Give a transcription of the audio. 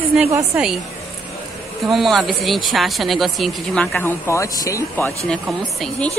Esses negócios aí. Então vamos lá ver se a gente acha um negocinho aqui de macarrão pote, cheio de pote, né? Como sempre. Gente.